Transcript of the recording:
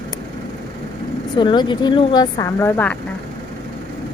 ส่วนลดอยู่ที่ลูกละ300 บาทนะ